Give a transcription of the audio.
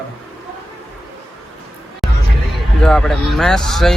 જો આપણે મેસ.